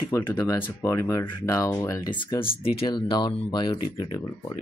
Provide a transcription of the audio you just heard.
Equal to the mass of polymer. Now I'll discuss detailed non-biodegradable polymer.